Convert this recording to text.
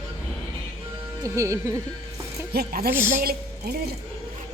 അതാ വരുന്ന അയാള്, അയാള് വരുന്ന.